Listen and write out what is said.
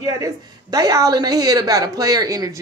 Yeah, this they all in their head about a player energy.